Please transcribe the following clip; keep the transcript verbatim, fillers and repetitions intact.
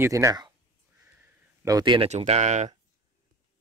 Như thế nào? Đầu tiên là chúng ta.